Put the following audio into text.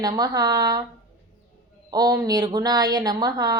नमः. ओम निर्गुणाय नमः.